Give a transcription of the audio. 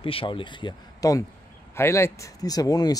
Beschaulich hier. Dann Highlight dieser Wohnung ist